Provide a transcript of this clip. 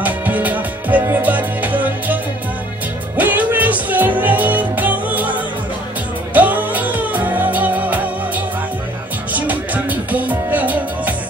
Popular, everybody done gone. Where is the love gone? Gone. Shooting for us.